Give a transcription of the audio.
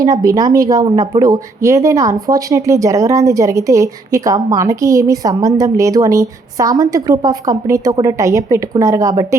బినామీగా ఉన్నప్పుడు ఏదైనా అన్ఫార్చునేట్లీ జరగరాంది జరిగితే ఇక మనకి ఏమీ సంబంధం లేదు అని సామంత్ గ్రూప్ ఆఫ్ కంపెనీతో కూడా టైఅప్ పెట్టుకున్నారు కాబట్టి.